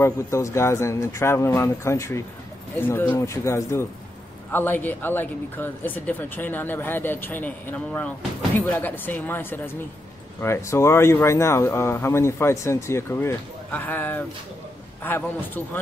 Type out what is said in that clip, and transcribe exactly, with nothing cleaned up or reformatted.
Work with those guys and, and traveling around the country, you know, It's good. Doing what you guys do. I like it. I like it because it's a different training. I never had that training, and I'm around people that got the same mindset as me. Right. So where are you right now? Uh, how many fights into your career? I have, I have almost two hundred.